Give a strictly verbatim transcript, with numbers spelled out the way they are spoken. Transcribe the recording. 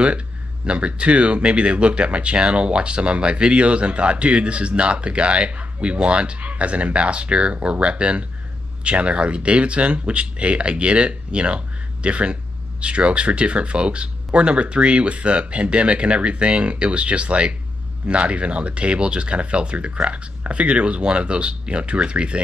It. Number two, maybe they looked at my channel, watched some of my videos and thought, dude, this is not the guy we want as an ambassador or repping Chandler Harley Davidson, which, hey, I get it, you know, different strokes for different folks. Or number three, with the pandemic and everything, it was just like not even on the table, just kind of fell through the cracks. I figured it was one of those, you know, two or three things.